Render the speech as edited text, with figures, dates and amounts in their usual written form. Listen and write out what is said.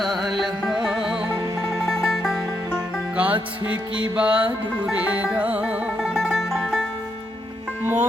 হও, কাছে কি বা দূরে রও।